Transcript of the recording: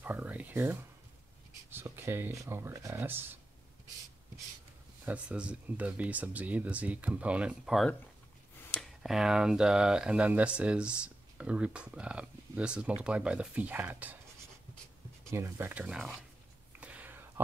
Part right here. So k over s. That's the v sub z, the z component part. And then this is multiplied by the phi hat unit vector now.